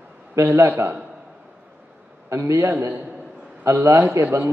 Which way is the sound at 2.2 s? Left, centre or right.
Right.